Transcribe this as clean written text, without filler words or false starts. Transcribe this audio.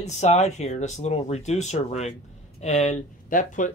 Inside here, this little reducer ring, and that